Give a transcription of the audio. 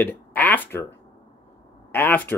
After.